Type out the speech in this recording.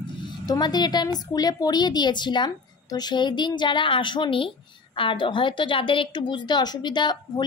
তোমাদের এটা আমি স্কুলে পড়িয়ে দিয়েছিলাম, তো সেই দিন যারা আসোনি আর হয়তো যাদের একটু বুঝতে অসুবিধা।